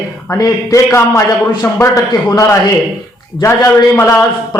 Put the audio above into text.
आणि ते काम माझ्याकडून 100% होणार आहे. ज्या ज्यावेळी मला.